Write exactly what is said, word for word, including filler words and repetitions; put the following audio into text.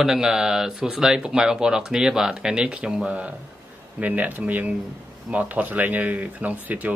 និងសួស្តីពុកម៉ែបងប្អូនអរគ្នាបាទថ្ងៃនេះខ្ញុំមានអ្នកចម្រៀងមកថតសំឡេងនៅក្នុង studio។